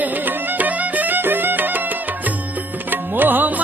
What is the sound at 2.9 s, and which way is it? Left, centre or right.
Music, right.